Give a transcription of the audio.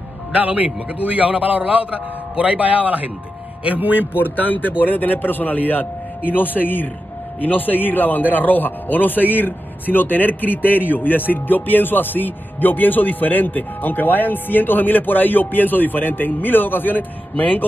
Da lo mismo que tú digas una palabra o la otra, por ahí para allá va la gente. Es muy importante poder tener personalidad y no seguir la bandera roja, o no seguir, sino tener criterio y decir: yo pienso así, yo pienso diferente. Aunque vayan cientos de miles por ahí, yo pienso diferente. En miles de ocasiones me he encontrado.